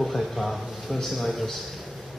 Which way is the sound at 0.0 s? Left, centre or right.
Centre.